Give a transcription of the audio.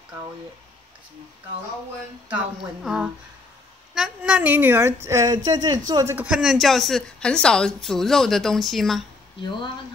高什么高温。高温啊。那你女儿在这里做这个烹饪教室，很少煮肉的东西吗？有啊。